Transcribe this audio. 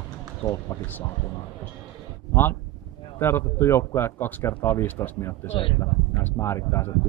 Tolppakin saatuna. Mä oon terotettu joukkueelle 2 kertaa 15 minuuttia se, että näistä määrittää se.